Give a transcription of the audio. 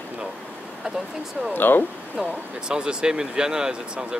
No. I don't think so. No? No. It sounds the same in Vienna as it sounds.